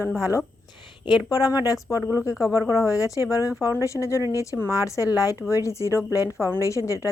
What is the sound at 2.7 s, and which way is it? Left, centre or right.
Speech, left.